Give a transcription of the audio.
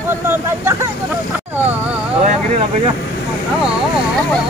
Kontol panjang. Oh, yang ini lagunya. Oh.